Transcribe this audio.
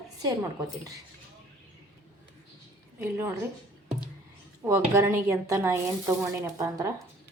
Share ಮಾಡ್ಕೋತೀನಿ ರೀ. ಇಲ್ಲಿ ನೋಡ್ರಿ, ಒಗ್ಗರಣೆಗೆ ಅಂತ ನಾ ಏನು ತೊಗೊಂಡಿನಪ್ಪ ಅಂದ್ರೆ.